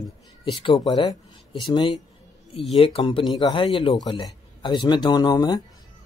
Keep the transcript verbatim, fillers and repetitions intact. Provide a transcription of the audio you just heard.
इसके ऊपर है। इसमें ये कंपनी का है, ये लोकल है। अब इसमें दोनों में।